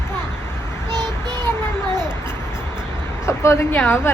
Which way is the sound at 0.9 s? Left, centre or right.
Right.